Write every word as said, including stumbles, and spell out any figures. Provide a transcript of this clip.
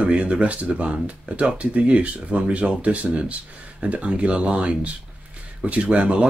And the rest of the band adopted the use of unresolved dissonance and angular lines, which is where melodic.